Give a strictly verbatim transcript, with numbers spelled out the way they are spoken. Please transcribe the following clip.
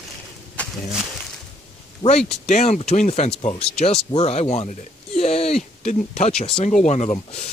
And right down between the fence posts, just where I wanted it. Yay! Didn't touch a single one of them.